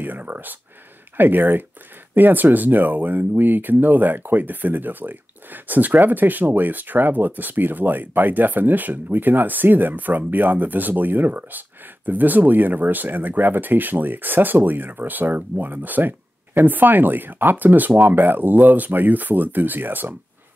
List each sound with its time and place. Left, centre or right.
0.0 s speech: right